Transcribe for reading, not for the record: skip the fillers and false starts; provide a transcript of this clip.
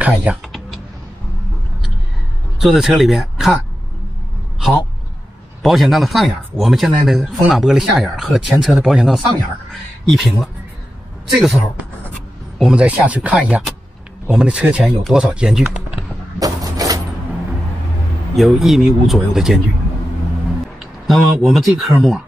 看一下，坐在车里边看，好，保险杠的上沿，我们现在的风挡玻璃下沿和前车的保险杠上沿一平了。这个时候，我们再下去看一下，我们的车前有多少间距，有1.5米左右的间距。那么我们这科目啊。